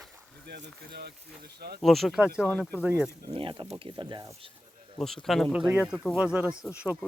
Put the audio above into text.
Лошака цього не продаєте. Ні, та поки та де все. Лошака не Думка продаєте, то у вас зараз що?